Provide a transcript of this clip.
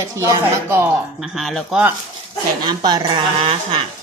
ระเทียมมะกอกนะคะ แล้วก็ใส่น้ำปลาร้าค่ะ